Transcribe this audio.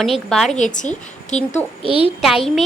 অনেকবার গেছি, কিন্তু এই টাইমে।